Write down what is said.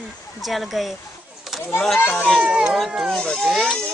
जल गए। 16 तारीख को 2 बजे।